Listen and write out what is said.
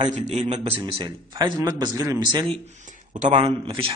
الايه؟ المكبس المثالي. في حاله المكبس غير المثالي، وطبعا مفيش.